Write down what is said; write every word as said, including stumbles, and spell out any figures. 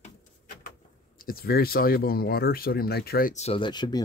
It's very soluble in water, sodium nitrite, so that should be